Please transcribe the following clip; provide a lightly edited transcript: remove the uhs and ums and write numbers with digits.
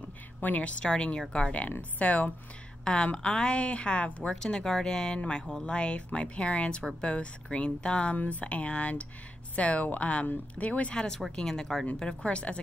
When you're starting your garden. So I have worked in the garden my whole life. My parents were both green thumbs, and so they always had us working in the garden. But of course, as a